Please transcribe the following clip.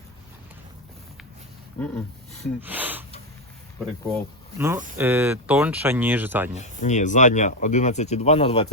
Прикол. Ну, тонша, ніж задня. Ні, задня 11,2 на.